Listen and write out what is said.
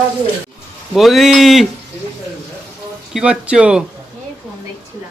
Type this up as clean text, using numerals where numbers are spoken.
বৌদি কি করছো? ফোন দেখছিলাম।